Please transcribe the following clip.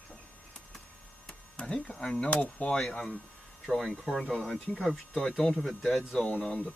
I think I know why I'm drawing current on. I think I don't have a dead zone on the